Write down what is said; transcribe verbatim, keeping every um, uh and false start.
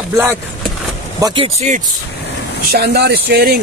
Black bucket seats, शानदार steering.